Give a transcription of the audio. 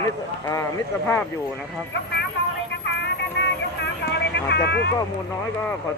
มิตรภาพอยู่นะครับ ยกน้ำรอเลยนะคะ ด้านหน้ายกน้ำรอเลยนะคะ อาจจะพูดข้อมูลน้อยก็ขอ